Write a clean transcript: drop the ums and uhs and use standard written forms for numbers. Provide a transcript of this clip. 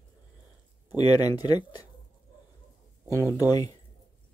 Puiere în direct. 1, 2.